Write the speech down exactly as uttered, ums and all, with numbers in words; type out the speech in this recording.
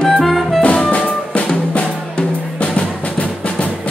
(no speech)